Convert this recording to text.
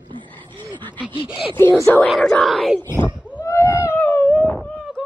I feel so energized.